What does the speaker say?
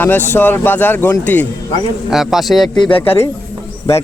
রামেশ্বর বাজার গন্টি, পাশে একটি বেকারি।